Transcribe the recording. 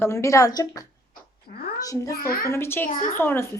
Bakalım birazcık. Şimdi sosunu bir çeksin, sonra.